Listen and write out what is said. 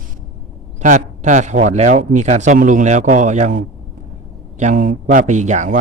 ถ้าถอดแล้วมีการซ่อมบำรุงแล้วก็ยังว่าไปอีกอย่างว่า